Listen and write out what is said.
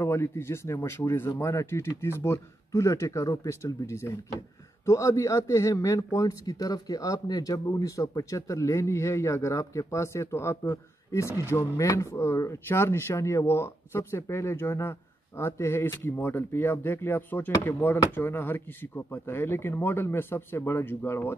वाली थी, जिसने मशहूर ज़माना TT 30 bore तुला टेकारो पिस्टल भी डिज़ाइन किया। तो अभी आते हैं मेन पॉइंट्स की तरफ कि आपने जब 1975 लेनी है या अगर आपके पास है तो आप इसकी जो मेन चार निशानी है वो सबसे पहले जो है ना आते हैं इसकी मॉडल पे। आप देख लिया, आप सोचें कि मॉडल जो है ना हर किसी को पता है, लेकिन मॉडल में सबसे बड़ा जुगाड़ होता।